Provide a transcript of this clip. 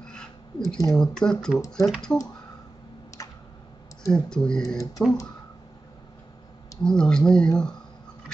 Вернее, вот эту, эту, эту и эту. Мы должны ее.